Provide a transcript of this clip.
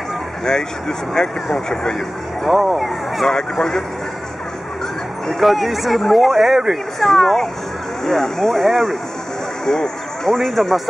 Now you should do some acupuncture for you. Oh. No acupuncture? Because this is more area, you know? Yeah, more area. Cool. Only the massage.